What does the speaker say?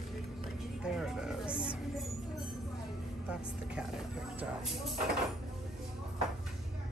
There it is. That's the cat I picked up.